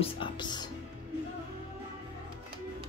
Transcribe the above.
Ups.